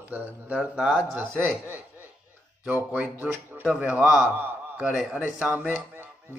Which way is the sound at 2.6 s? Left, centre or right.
Centre.